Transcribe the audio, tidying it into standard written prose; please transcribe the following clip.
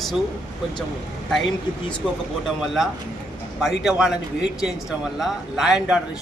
కొంచెం టైంకి తీసుకోకపోవటం వల్ల, బయట వాళ్ళని వెయిట్ చేయించడం వల్ల law and order.